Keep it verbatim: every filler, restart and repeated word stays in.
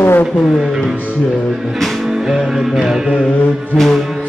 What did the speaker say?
Corporation and another.